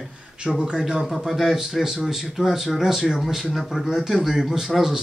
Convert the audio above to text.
Чтобы когда он попадает в стрессовую ситуацию, раз ее мысленно проглотил, и ему сразу